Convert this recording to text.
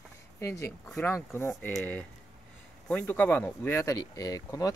エンジン、クランクの、ポイントカバーの上あたり、この